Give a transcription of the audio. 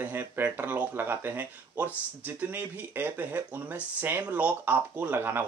हैं, pattern lock लगाते हैं और जितने भी ऐप है उनमें सेम लॉक आपको लगाना।